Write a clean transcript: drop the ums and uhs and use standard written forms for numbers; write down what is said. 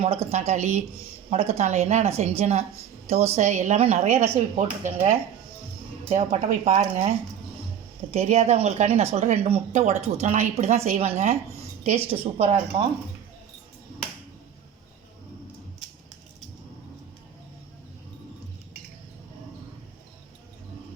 முடக்கத்தான் களி, முடக்கத்தானில் என்னென்ன செஞ்சேன்னு தோசை எல்லாமே நிறைய ரெசிபி போட்டிருக்கேங்க. தேவைப்பட்டால் போய் பாருங்கள். இப்போ தெரியாதவங்களுக்காண்டி நான் சொல்கிறேன். 2 முட்டை உடச்சி ஊற்றுறேன். நான் இப்படி தான் செய்வேங்க. டேஸ்ட்டு சூப்பராக இருக்கும்.